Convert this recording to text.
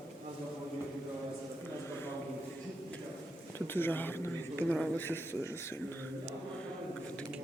Тут дуже гарно, мені понравилося дуже сильно. Такі.